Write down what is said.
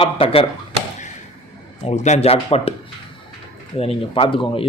டக்கர் உங்களுக்கு தான் ஜாக்பாட். இதை நீங்கள் பார்த்துக்கோங்க.